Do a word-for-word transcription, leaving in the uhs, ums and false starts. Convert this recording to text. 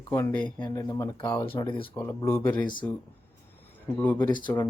ఎక్కువ అండి. ఏంటంటే మనకు కావాల్సినవి తీసుకోవాలి. బ్లూబెర్రీస్ బ్లూబెర్రీస్ చూడండి.